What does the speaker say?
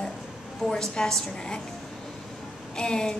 Boris Pasternak. And